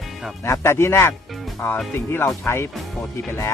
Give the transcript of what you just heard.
ครับ นะครับแต่ที่แน่ สิ่งที่เราใช้โฟทีไปแล้ว